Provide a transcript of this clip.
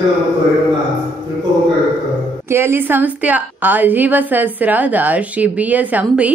ಮತ್ತು ಅರಿವನ್ನ ತಿಳ್ಕೋಬೇಕಾಗುತ್ತೆ. ಕೆಎಲ್ಇ ಸಂಸ್ಥೆಯ ಆಜೀವ ಸದಸ್ಯರಾದ ಶ್ರೀ ಬಿಎಸ್ ಅಂಬಿ.